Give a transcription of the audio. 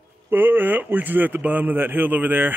Which is at the bottom of that hill over there.